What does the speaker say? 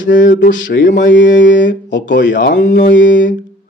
Души моєї окаянної.